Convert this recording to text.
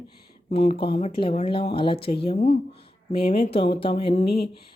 మా కోమట్లు ఎవళ్ళం అలా చెయ్యము, మేమే తోముతాము. ఎన్ని.